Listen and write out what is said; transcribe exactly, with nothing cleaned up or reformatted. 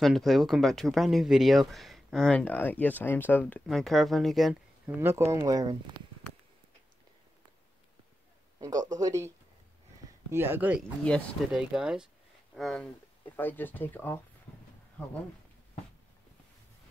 Fun to play. Welcome back to a brand new video, and uh, yes, I am served my caravan again, and look what I'm wearing. I got the hoodie. Yeah, I got it yesterday, guys, and if I just take it off, hold on.